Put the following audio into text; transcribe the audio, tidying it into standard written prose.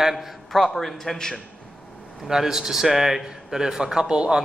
And proper intention. And that is to say that if a couple on